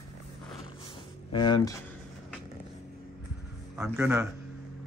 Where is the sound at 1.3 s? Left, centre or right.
Centre.